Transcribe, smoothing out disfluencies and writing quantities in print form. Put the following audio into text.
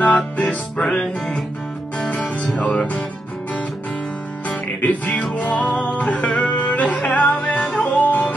Not this spring, tell her. And if you want her to have and hold.